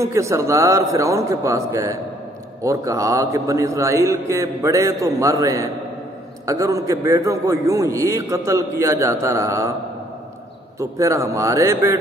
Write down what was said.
के सरदार फ़िरौन के पास गए और कहा कि बनी इसराइल के बड़े तो मर रहे हैं, अगर उनके बेटों को यूं ही कत्ल किया जाता रहा तो फिर हमारे।